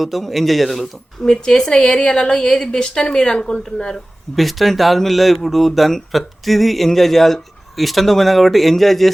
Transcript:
Enjoy చేయగలుగుతాం. మీరు చేసిన ఏరియాలలో ఏది బెస్ట్ అని మీరు అనుకుంటున్నారు? బెస్ట్ అంటే ఆర్మీలో ఇప్పుడు దాన్ని ప్రతిదీ ఎంజాయ్ చేయాలి, ఇష్టంతో పోయినా కాబట్టి ఎంజాయ్.